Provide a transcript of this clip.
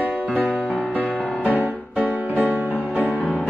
(no speech)